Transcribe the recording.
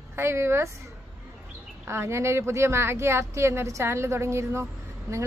Hi viewers, ഞാനൊരു പുതിയ Maggi ആർട്ടി എന്നൊരു ചാനൽ തുടങ്ങിയിരുന്നു. നിങ്ങൾ